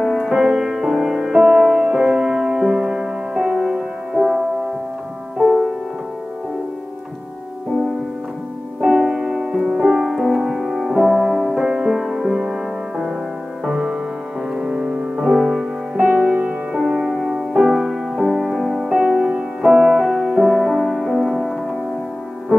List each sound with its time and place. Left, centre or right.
0.0 s music: centre
9.0 s music: centre
11.1 s music: centre
14.5 s music: centre
16.0 s music: right
16.3 s music: right
16.8 s music: centre
19.0 s music: centre